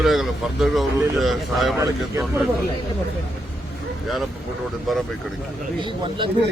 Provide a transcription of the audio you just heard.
ಆಗಲ್ಲ. ಫರ್ದರ್ ಅವರು ಸಹಾಯ ಮಾಡಕ್ಕೆ ತೊಂದರೆ ಇಲ್ಲ. ಯಾರಪ್ಪ ಫೋಟೋ ಹೊಡೆದು ಬರಬೇಕು ಕಡೆಗೆ.